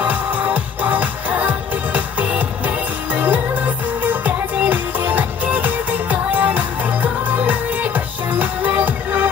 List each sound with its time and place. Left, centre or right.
0.0 s music: right